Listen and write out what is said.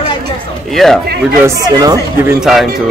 Yeah, we're just, you know, giving time to